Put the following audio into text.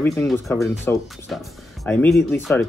Everything was covered in soap stuff. I immediately started